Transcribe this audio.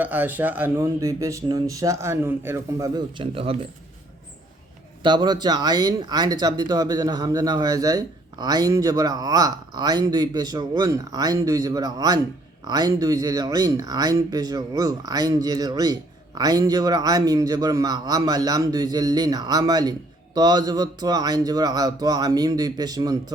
আশা আনুন দুই পেশ নুন শা আনুন, এরকমভাবে উচ্চারণটা হবে। তারপর হচ্ছে আইন, আইনটা চাপ দিতে হবে যেন হামজা না হয়ে যায়। আইন জবর আ, আইন দুই পেশ উন, আইন দুই জবর আন, আইন দুই জের ইন, আইন পেশ উ, আইন জের ই, আইন জবর আ, মিম জবর মা, আমা, লাম দুই জের লিন, আমালিন। ত জবর ত, আইন জবর আ, ত আ, মিম দুই পেশ মুন।